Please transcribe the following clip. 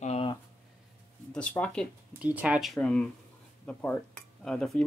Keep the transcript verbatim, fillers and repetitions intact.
Uh, the sprocket detached from the part, uh, the free.